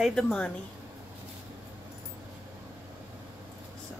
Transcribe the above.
Save the money. So.